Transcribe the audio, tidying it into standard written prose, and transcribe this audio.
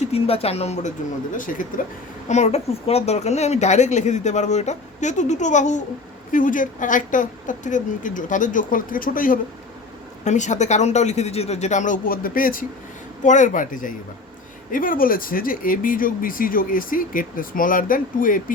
3 বা 4 নম্বরের জন্য দেবে, সেক্ষেত্রে আমার ওটা প্রুফ করার দরকার নেই, আমি ডাইরেক্ট লিখে দিতে পারবো এটা, যেহেতু দুটো বাহু ত্রিভুজের আর একটা তার থেকে তাদের যোগফল থেকে ছোটোই হবে। আমি সাথে কারণটাও লিখে দিচ্ছি যেটা আমরা উপপাদ্যে পেয়েছি। পরের পার্টে যাই। এবার বলেছে যে এবি যোগ বিসি যোগ AC get smaller than 2 AP।